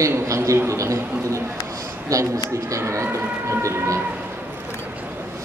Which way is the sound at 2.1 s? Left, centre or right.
Right.